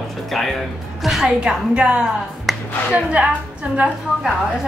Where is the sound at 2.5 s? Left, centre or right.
Centre.